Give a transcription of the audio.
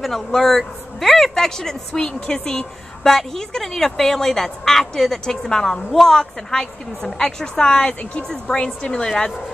And alert, very affectionate and sweet and kissy, but he's going to need a family that's active, that takes him out on walks and hikes, gives him some exercise, and keeps his brain stimulated. As